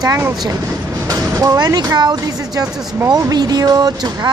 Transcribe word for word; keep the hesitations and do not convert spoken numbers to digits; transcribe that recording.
Rectangle shape. Well, anyhow, this is just a small video to have.